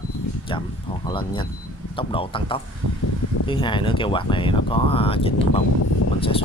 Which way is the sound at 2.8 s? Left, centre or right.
Right.